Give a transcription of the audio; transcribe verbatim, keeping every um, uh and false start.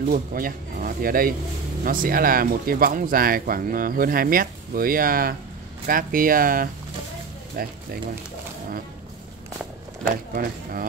Luôn các bác nhá. Đó, thì ở đây nó sẽ là một cái võng dài khoảng hơn hai mét với uh, các cái uh, đây đây con này. Đó. Đây con này. Đó.